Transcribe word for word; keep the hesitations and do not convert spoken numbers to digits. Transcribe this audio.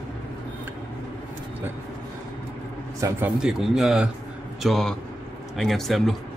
Đấy. Sản phẩm thì cũng uh, cho anh em xem luôn.